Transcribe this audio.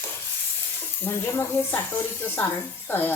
म्हणजे मग हे साटोरीचं सारण तयार.